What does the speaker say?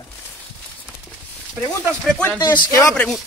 Preguntas frecuentes que va a preguntar.